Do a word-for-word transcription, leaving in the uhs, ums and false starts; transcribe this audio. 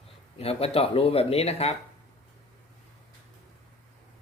นะครับก็เจาะรูแบบนี้นะครับ